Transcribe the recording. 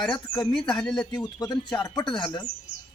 वाऱ्यात कमी झालेलं ते उत्पादन चारपट झालं.